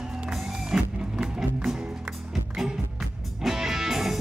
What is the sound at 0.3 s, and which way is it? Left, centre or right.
Music, centre.